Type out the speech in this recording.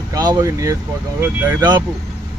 కావలి నియోజకవర్గంలో దాదాపు